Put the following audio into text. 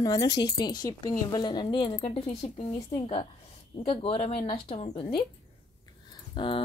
మాత్రం షిప్పింగ్ ఇవ్వలేనండి, ఎందుకంటే free shipping ఇస్తే ఇంకా ఇంకా ఘోరమైన నష్టం ఉంటుంది.